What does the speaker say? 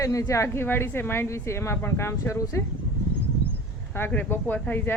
અને જે આઘીવાડી છે, માંડવી છે, એમાં પણ કામ શરૂ છે. આગળ બપોર થઈ જાય.